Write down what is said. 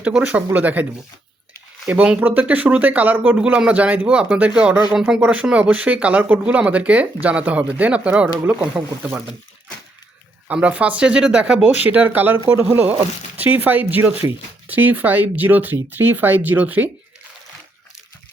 একটা করে সবগুলো দেখাই দেবো এবং প্রত্যেকটা শুরুতে কালার কোডগুলো আমরা জানাই দিব। আপনাদেরকে অর্ডার কনফার্ম করার সময় অবশ্যই কালার কোডগুলো আমাদেরকে জানাতে হবে, দেন আপনারা অর্ডারগুলো কনফার্ম করতে পারবেন। আমরা ফার্স্টে যেটা দেখাবো সেটার কালার কোড হলো 3503, 3503, 3503।